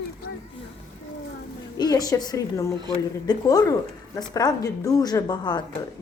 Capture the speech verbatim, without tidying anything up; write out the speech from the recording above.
І є ще в срібному кольорі. Декору насправді дуже багато.